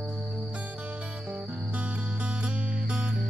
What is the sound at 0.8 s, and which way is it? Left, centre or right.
Music, right.